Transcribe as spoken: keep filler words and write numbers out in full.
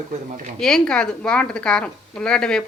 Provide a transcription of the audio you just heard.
ఏం కాదు, బాగుంటుంది కారం. ఉల్లగడ్డ వేపు.